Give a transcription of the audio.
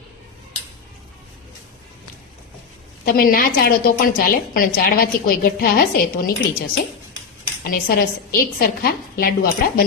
તમે ના ચાળો તો પણ ચાલે, પણ ચાળવાથી કોઈ ગઠ્ઠા હશે તો નીકળી જશે અને સરસ એક સરખા લાડુ આપણા.